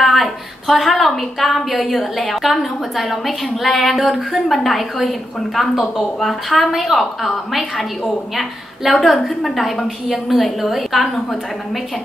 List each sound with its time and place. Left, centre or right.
0.0 s a woman's voice: centre